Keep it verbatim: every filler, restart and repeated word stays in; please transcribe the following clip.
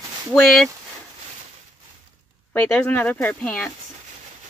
With, wait, there's another pair of pants.